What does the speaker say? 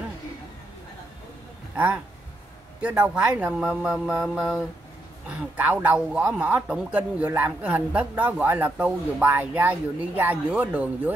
Chứ đâu phải là mà cạo đầu gõ mỏ tụng kinh rồi làm cái hình thức đó gọi là tu, vừa bài ra vừa đi ra giữa đường giữa.